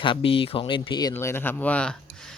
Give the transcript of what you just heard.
ขา B ของ NPN เลยนะครับว่า